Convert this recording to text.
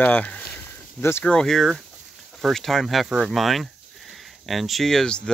This girl here, first time heifer of mine, and she is